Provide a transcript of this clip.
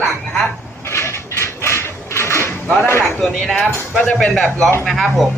หลังนะครับ ล้อด้านหลังตัวนี้นะครับ ก็จะเป็นแบบล็อกนะครับผม